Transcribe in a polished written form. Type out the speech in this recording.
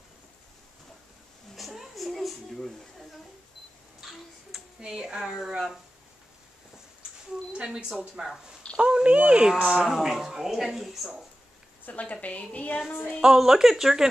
They are 10 weeks old tomorrow. Oh, neat. 10 weeks old. 10 weeks old. Is it like a baby, Emily? Oh, look at Jurgen.